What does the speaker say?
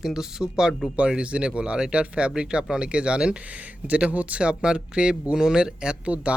কিন্তু super duper reasonable. আর এটার ফ্যাব্রিকটা আপনারা অনেকে জানেন, যেটা হচ্ছে আপনার ক্রেপ বুননের এত।